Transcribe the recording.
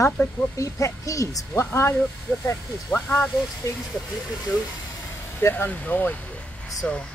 Topic will be pet peeves. What are your pet peeves? What are those things that people do that annoy you? So